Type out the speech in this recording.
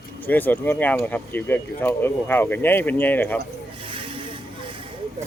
สวยสดงดงามนะครับ กิ่วเลือดกิ่วเท่า เอิกข้าวกันใหญ่เป็นใหญ่นะครับ